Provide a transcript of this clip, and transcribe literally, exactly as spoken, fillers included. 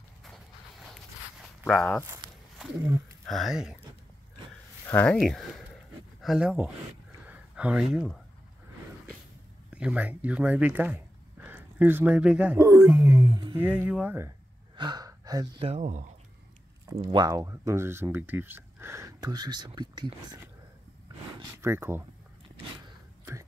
Ra. Hi. Hi. Hello. How are you? You're my, you're my big guy. Here's my big guy. Yeah, you are. Hello. Wow, those are some big teeth. Those are some big teeth. Very cool. Very